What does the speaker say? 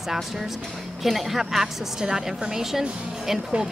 Disasters can have access to that information and pull.